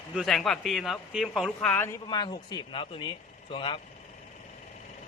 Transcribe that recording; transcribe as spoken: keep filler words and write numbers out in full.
ดูแสงฝัดฟิล์มนะครับ ฟิล์มของลูกค้านี้ประมาณ หกสิบ นะครับตัวนี้ส่วนครับ